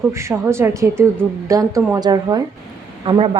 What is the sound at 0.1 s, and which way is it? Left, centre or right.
A woman's voice, centre.